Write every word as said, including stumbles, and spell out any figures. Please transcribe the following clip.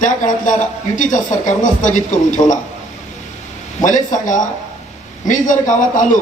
त्या काळातल्या युतीच्या सरकारनं स्थगित करून ठेवला. मला सांगा, मी जर गावात आलो.